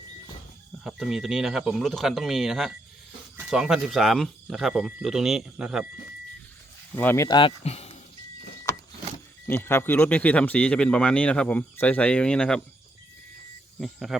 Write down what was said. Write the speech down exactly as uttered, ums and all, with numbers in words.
นะครับจะมีตัวนี้นะครับ ผมรถทุกคันต้องมีนะฮะ สองพันสิบสาม นะครับผมดูตรงนี้นะครับ รอยเม็ดอาร์ค นี่ครับคือรถไม่เคยทำสีจะเป็นประมาณนี้นะครับ ผมใสๆอย่างนี้นะครับ นี่นะครับ